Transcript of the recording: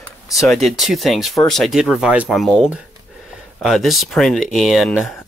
So I did two things. First, I did revise my mold. This is printed in